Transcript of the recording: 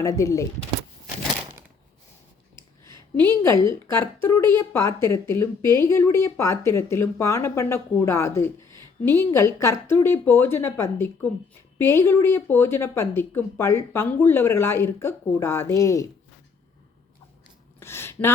மனதில்லை. நீங்கள் கர்த்தருடைய பாத்திரத்திலும் பேய்களுடைய பாத்திரத்திலும் பானம் பண்ணக்கூடாது. நீங்கள் கர்த்தருடைய போஜன பந்திக்கும் பேய்களுடைய போஜன பந்திக்கும் பங்குள்ளவர்களாய் இருக்கக்கூடாதே.